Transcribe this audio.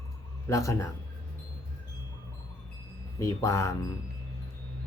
ลักขณัง มีความ